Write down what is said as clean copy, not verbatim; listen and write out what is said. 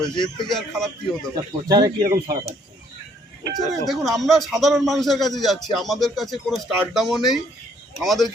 হয়েছে, এর থেকে আর খারাপ কি হতে পারে? প্রচারে কিরকম সাড়া পাচ্ছেন? প্রচারে দেখুন, আমরা সাধারণ মানুষের কাছে যাচ্ছি, আমাদের কাছে কোনো স্টারডামও নেই, আমাদের।